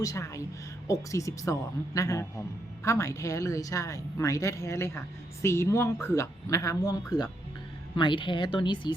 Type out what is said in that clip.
ผู้ชายอก 42 นะคะ หมอหอม ผ้าไหมแท้เลยใช่ ไหมแท้ๆเลยค่ะ สีม่วงเผือกนะคะ ม่วงเผือก ไหมแท้ตัวนี้สี